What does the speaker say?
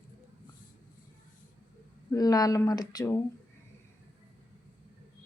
લાલ મરચું.